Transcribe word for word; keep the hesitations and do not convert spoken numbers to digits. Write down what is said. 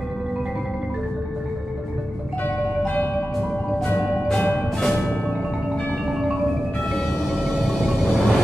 (no speech)